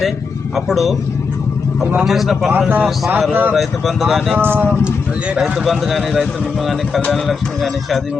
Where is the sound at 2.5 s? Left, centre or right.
Right.